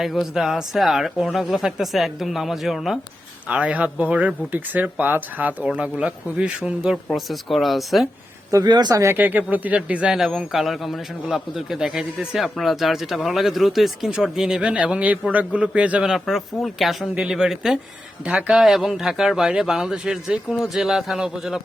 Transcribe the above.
গজ দেওয়া আছে। আর ওড়নাগুলো থাকতেছে একদম নামাজি ওড়না, 2.5 হাত বহরের বুটিক্সের 5 হাত ওড়নাগুলা খুবই সুন্দর প্রসেস করা আছে। তো ভিউয়ার্স, আমি একে একে প্রতিটা ডিজাইন এবং কালার কম্বিনেশনগুলো আপনাদেরকে দেখাই দিতেছি। আপনারা যার যেটা ভালো লাগে দ্রুত স্ক্রিনশট দিয়ে নেবেন এবং এই প্রোডাক্টগুলো পেয়ে যাবেন আপনারা full cash on ডেলিভারিতে ঢাকা এবং ঢাকার বাইরে বাংলাদেশের যে কোনো জেলা, থানা, উপজেলা।